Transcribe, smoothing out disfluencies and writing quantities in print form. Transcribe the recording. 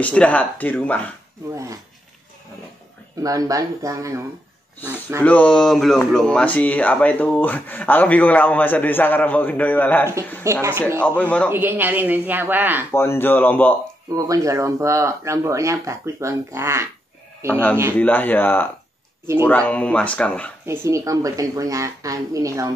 Istirahat di rumah. Wah. Bahan-bahan sudah nganu. Belum. Masih apa itu? Aku bingung lah bahasa desa karena bawa gendoi malah. Anu sih, apa yang baru? Iki nyari Indonesia apa? Ponjo Lombok. Oh, Ponjo Lombok. Lomboknya bagus apa enggak? Alhamdulillah ya. Sini kurang memuaskan lah. Di sini kan mboten punya ini Lombok.